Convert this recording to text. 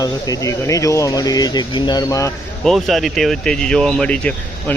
તેજી ઘણી જોવા મળી રહી છે. ગિરનારમાં બહુ સારી તેજી જોવા મળી છે. અને